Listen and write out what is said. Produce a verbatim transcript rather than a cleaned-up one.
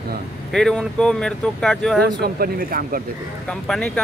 हाँ। फिर उनको मृत्यु का जो है कंपनी में काम करते थे? कंपनी का।